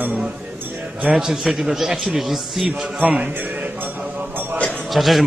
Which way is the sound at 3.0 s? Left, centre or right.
Right.